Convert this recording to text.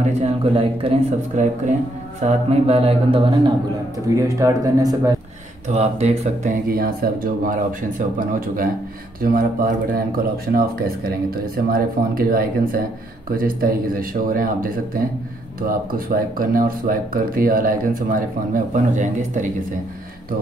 हमारे चैनल को लाइक करें, सब्सक्राइब करें, साथ में ही बेल आइकन दबाना ना भूलें। तो वीडियो स्टार्ट करने से पहले तो आप देख सकते हैं कि यहाँ से अब जो हमारा ऑप्शन से ओपन हो चुका है। तो जो हमारा power button and call option है ऑफ कैसे करेंगे, तो जैसे हमारे फ़ोन के जो आइकन्स हैं कुछ इस तरीके से शो हो रहे हैं, आप देख सकते हैं। तो आपको स्वाइप करना है और स्वाइप करते ही ऑल आइकन्स हमारे फ़ोन में ओपन हो जाएंगे इस तरीके से। तो।